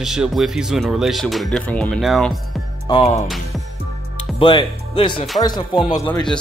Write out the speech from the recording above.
With. He's in a relationship with a different woman now. But listen, first and foremost, let me just